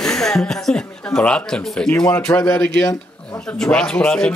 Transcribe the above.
Bratenfett. You want to try that again? Schweinsbraten.